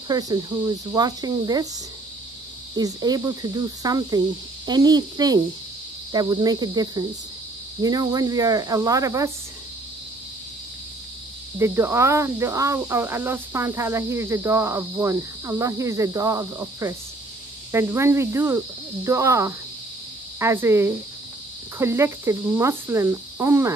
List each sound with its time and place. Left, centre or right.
0.1 s speech: centre
2.7 s speech: centre
11.5 s speech: centre